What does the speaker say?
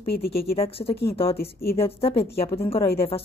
Σπίτι και κοίταξε το κινητό της. Είδε ότι τα παιδιά που την κοροϊδεύαν.